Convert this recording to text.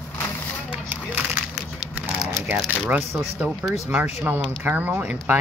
I got the Russell Stover's Marshmallow and Caramel and